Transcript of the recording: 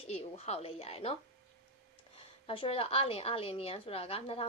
HAO ဟောက်လည်းရတယ်နော်။နောက်ဆိုတော့2020年ဆိုတာက